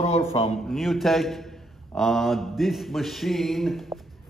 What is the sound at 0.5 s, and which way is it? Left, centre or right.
A man's voice, centre.